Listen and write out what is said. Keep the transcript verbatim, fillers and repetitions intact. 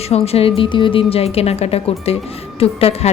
সংসারের দ্বিতীয় দিন যাই কেনাকাটা করতে, টুকটাক।